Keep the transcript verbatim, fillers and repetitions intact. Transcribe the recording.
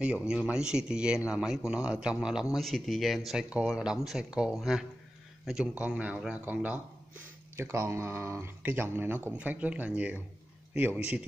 Ví dụ như máy Citizen là máy của nó ở trong nó đóng máy Citizen, Seiko là đóng Seiko ha. Nói chung con nào ra con đó. Chứ còn cái dòng này nó cũng phát rất là nhiều. Ví dụ như.